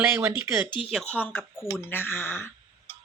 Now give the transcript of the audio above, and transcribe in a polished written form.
เลขวันที่เกิดที่เกี่ยวข้องกับคุณนะคะ